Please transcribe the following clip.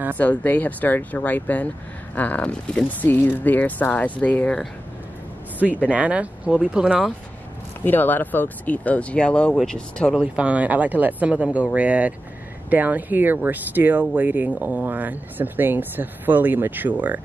So they have started to ripen. You can see their size there. Sweet banana we'll be pulling off. You know, a lot of folks eat those yellow, which is totally fine. I like to let some of them go red. Down here, we're still waiting on some things to fully mature.